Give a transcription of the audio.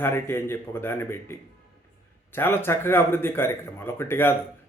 Authority అని చెప్పి ఒక దాన్ని పెట్టి చాలా చక్కగా అభివృద్ధి కార్యక్రమాలు ఒకటి కాదు.